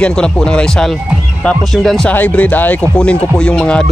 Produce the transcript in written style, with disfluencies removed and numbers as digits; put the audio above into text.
Ko na po ng rice hull. Tapos yung dan sa hybrid ay kukunin ko po yung mga